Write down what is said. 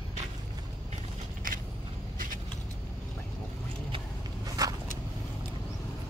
Bảy một mấy.